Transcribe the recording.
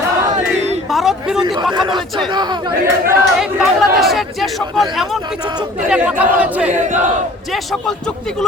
ভারত বিরোধী কথা বলেছে। এই বাংলাদেশের যে সকল এমন কিছু চুক্তি নিয়ে কথা বলেছে, যে সকল চুক্তিগুলো।